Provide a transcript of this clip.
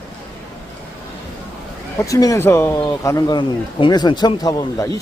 호치민에서 가는 건 국내선 처음 타봅니다.